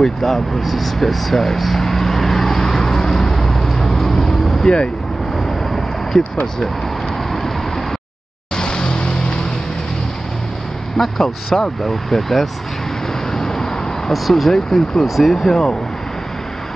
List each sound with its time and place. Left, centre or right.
0.0 s vehicle: centre
7.3 s vehicle: centre
8.5 s vehicle: left
11.0 s speech: centre
13.3 s vehicle: centre
14.3 s speech: centre
15.4 s speech: centre